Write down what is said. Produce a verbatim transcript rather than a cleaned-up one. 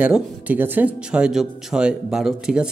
তেরো, ঠিক আছে, ছয় যোগ ছয় বারো, ঠিক আছে।